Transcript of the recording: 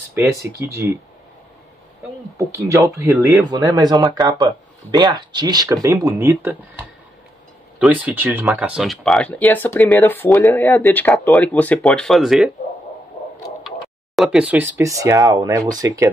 Espécie aqui de... é um pouquinho de alto relevo, né? Mas é uma capa bem artística, bem bonita. Dois fitilhos de marcação de página. E essa primeira folha é a dedicatória que você pode fazer. Aquela pessoa especial, né? Você quer